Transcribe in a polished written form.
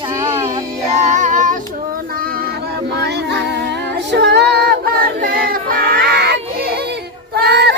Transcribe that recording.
সোনার ময়না।